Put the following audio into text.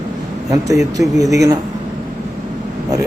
ఎంత ఎత్తుకు ఎదిగినా మరి.